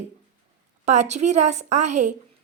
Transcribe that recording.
पाचवी रास आहे.